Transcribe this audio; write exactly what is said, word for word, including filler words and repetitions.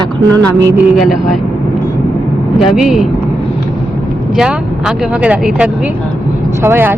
এখনো নামিয়ে দিয়ে গেলে হয়। যাবি? যা, আগে ভাগে দাঁড়িয়ে থাকবি, সবাই।